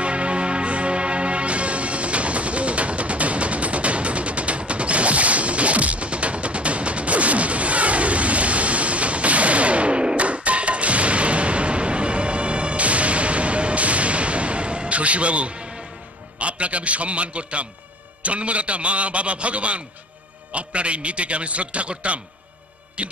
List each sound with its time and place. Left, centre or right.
0.0 s music: right
16.3 s a man's voice: right